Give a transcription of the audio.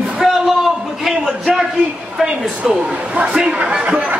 Fell off, became a junkie, famous story. See, but